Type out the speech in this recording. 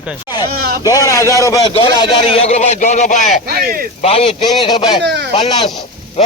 2000 रुपये, 2001 रुपये, 2 रुपये, 22, 23 रुपये, 50.